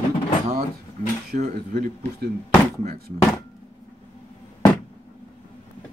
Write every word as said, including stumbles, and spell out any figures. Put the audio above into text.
Good hard, make sure it's really pushed in to its maximum.